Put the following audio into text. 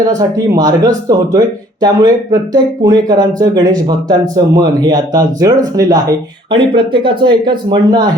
विसर्जनासाठी मार्गस्थ होतोय. त्यामुळे प्रत्येक पुणेकरांचं, गणेश भक्तांचं मन हे आता जड झालेलं आहे आणि प्रत्येकाचं एकच म्हणणं आहे.